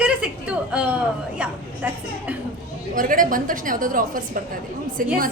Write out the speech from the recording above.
ಸಿಕ್ತು. Yeah, that's it. ಹೊರಗಡೆ ಬಂದ ತಕ್ಷಣ ಯಾವ್ದಾದ್ರು ಆಫರ್ಸ್ ಬರ್ತಾ ಇದೆ ಸಿನಿಮಾ?